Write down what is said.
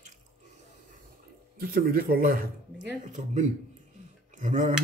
تسلم ايديك والله يا حاج. بجد. ربنا.